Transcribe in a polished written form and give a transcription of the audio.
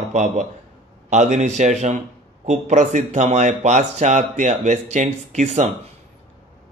മാർപ്പാപ്പ. അതിനുശേഷം കുപ്രസിദ്ധമായ പാശ്ചാത്യ വെസ്റ്റേൺ സ്കിസം.